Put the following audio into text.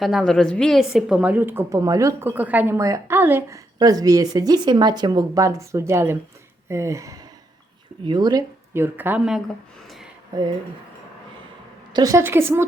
Kanał rozwija się pomalutku, pomalutku, kochani moje, ale rozwija się. Dzisiaj macie mukbang z udziałem Jury, Jurka mego. Troszeczkę smutno.